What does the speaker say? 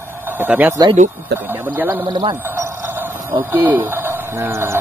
Kereta apinya sudah hidup, tapi tidak berjalan teman-teman. Oke. Nah,